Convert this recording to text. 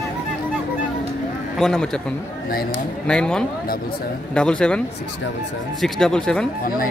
Phone number చెప్పండి. 91 91 77 77 677 677 19.